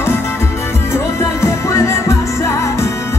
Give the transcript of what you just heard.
Total, ¿qué puede pasar?